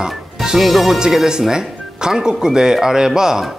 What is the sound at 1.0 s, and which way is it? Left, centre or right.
Speech, centre.